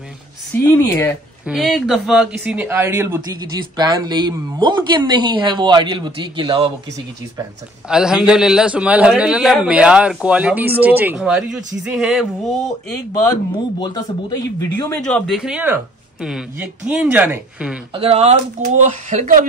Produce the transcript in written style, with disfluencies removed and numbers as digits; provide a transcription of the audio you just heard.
Scene ही है, एक दफा किसी ने आइडियल बुटीक की चीज पहन ली, मुमकिन नहीं है वो आइडियल बुटीक के अलावा वो किसी की चीज पहन सके। अल्हम्दुलिल्लाह सुम्मा अल्हम्दुलिल्लाह, मेयार, क्वालिटी, स्टिचिंग, हमारी जो चीजें हैं वो एक बार मुंह बोलता सबूत है। ये वीडियो में जो आप देख रहे हैं ना, यकीन जाने अगर आपको हल्का भी।